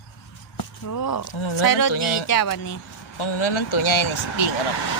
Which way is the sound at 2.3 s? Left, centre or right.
Left.